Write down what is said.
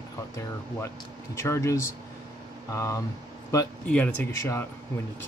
out there what he charges. But you got to take a shot when you